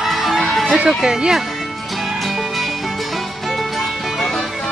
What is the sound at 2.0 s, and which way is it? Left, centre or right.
Music, centre.